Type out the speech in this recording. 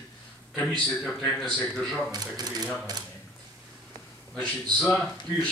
Комісія таємниці як державної, так і регіональної. Значить, за тиждень.